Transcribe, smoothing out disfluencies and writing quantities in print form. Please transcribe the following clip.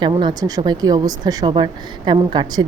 কেমন আছেন সবাই? কি অবস্থা সবার? কেমন কাটছে?